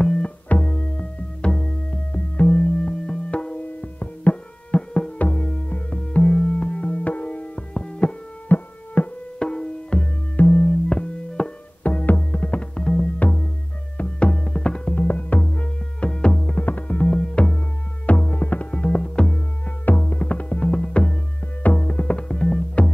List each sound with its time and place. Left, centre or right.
0.0 s music: centre
0.5 s music: left
1.5 s music: centre
2.1 s music: left
5.2 s music: left
8.5 s music: left
9.4 s tabla: centre
10.3 s music: left
10.9 s music: centre
11.8 s music: left
15.0 s music: left
16.5 s music: left
19.8 s music: left
21.6 s music: left